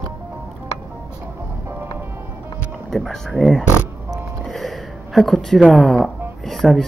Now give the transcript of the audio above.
出ましたね。はい、こちら、久々。